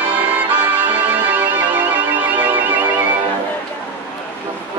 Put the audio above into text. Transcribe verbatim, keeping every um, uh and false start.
(no speech)